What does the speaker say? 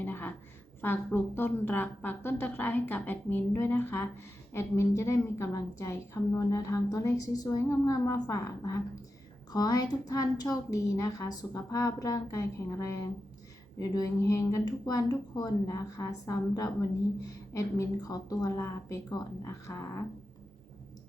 นะคะ ฝากปลูกต้นรักปักต้นตะไคร้ให้กับแอดมินด้วยนะคะ แอดมินจะได้มีกำลังใจคำนวณแนวทางตัวเลขสวยๆงามๆมาฝากนะคะ ขอให้ทุกท่านโชคดีนะคะ สุขภาพร่างกายแข็งแรง รวยๆเฮงๆกันทุกวันทุกคนนะคะสำหรับวันนี้แอดมินขอตัวลาไปก่อนนะคะ